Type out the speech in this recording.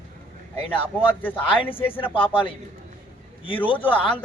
ఆయన అపవాదు చేస్తే ఆయన చేసిన పాపాలు ఇవి. ఈరోజు ఆంధ్ర.